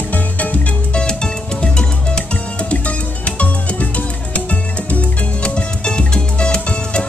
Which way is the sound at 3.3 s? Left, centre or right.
Left.